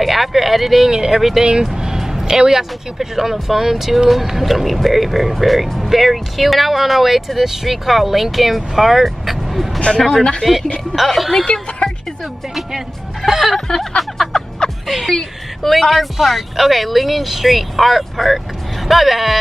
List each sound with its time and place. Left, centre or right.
0.0 s speech: centre
0.9 s speech: centre
1.7 s music: centre
2.2 s speech: centre
9.9 s speech: centre
13.3 s speech: centre
13.7 s a sound: centre
14.6 s music: centre
15.6 s speech: centre